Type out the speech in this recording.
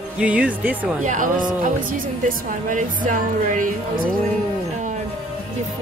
You use this one? Yeah, I was using this one, but it's done already. I was using before.